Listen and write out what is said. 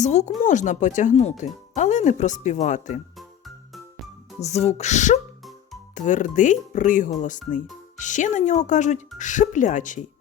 Звук можна потягнути, але не проспівати. Звук Ш твердий приголосний. Ще на нього кажуть шиплячий.